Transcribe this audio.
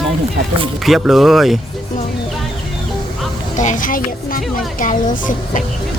เพียบเลย มอง แต่ถ้าเยอะมากมันจะรู้สึกแบบ